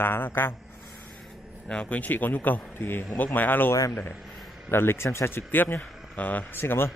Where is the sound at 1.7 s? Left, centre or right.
Left.